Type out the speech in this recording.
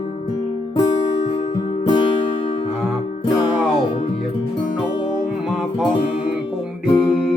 หากเจ้าเอียงโน้มมาพ่องคงดี